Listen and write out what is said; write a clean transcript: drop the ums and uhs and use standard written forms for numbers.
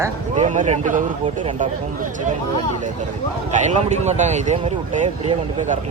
இதே மாதிரி ரெண்டு கவுரு போட்டு ரெண்டா பக்கமும் பிடிச்சி தான் போய் வண்டியில் ஏற்றுறது. கையெல்லாம் பிடிக்க மாட்டாங்க. இதே மாதிரி விட்டையே இப்படியே கொண்டு போய் கரெக்டாக.